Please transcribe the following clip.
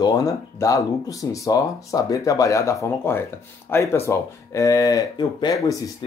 Dorna dá lucro sim, só saber trabalhar da forma correta. Aí, pessoal, eu pego esses.